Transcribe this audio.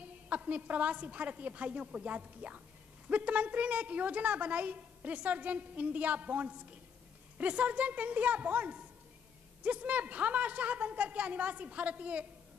अपने प्रवासी भारतीय भाइयों को याद किया। वित्त मंत्री ने एक योजना बनाई resurgent India bonds की। Resurgent India bonds, जिसमें भामाशाह बनकर के अनिवासी भारतीय